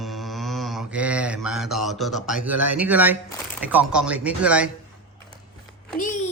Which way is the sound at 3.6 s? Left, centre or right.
Centre.